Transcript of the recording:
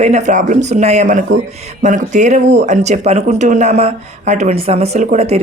ఏమైనా ప్రాబ్లమ్స్ ఉన్నాయా మనకు తీరవు అని చెప్పి అనుకుంటూ ఉన్నామా? అటువంటి సమస్యలు కూడా.